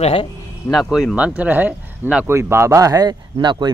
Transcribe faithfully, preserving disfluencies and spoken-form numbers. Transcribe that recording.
है, ना कोई मंत्र है, ना कोई बाबा है, ना कोई।